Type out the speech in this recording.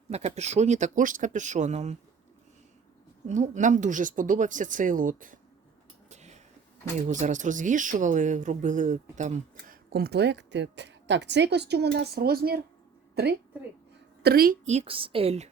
На капюшоні, також з капюшоном. Ну, нам дуже сподобався цей лот. Ми його зараз розвішували, робили там комплекти. Так, цей костюм у нас розмір 3? 3. 3XL.